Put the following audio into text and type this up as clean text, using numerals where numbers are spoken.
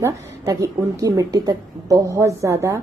ताकि उनकी मिट्टी तक बहुत ज़्यादा।